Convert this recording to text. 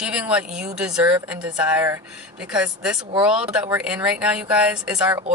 Achieving what you deserve and desire, because this world that we're in right now, you guys, is our